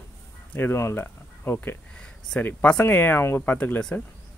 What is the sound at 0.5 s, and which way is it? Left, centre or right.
Speech, left.